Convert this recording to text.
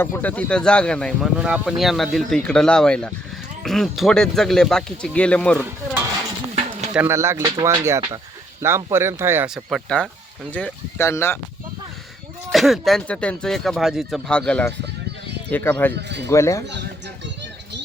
कुठं तिथं जागा नाही, म्हणून आपण यांना दिलं तर इकडं लावायला. थोडेच जगले, बाकीचे गेले मरून. त्यांना लागलेत वांगे. आता लांबपर्यंत आहे असं पट्टा, म्हणजे त्यांना त्यांचं त्यांचं एका भाजीचं भागला असं एका भाजी गोल्या.